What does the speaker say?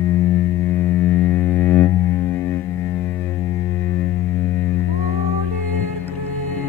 Колір.